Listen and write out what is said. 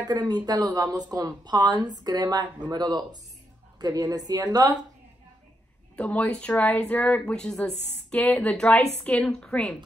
Cremita, los vamos con Pond's crema número 2, que viene siendo the moisturizer, which is the dry skin cream.